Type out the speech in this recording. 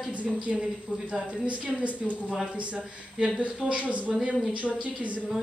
Дзвінки не відповідати, ні з ким не спілкуватися. Якби хто що дзвонив, нічого, тільки зі мною.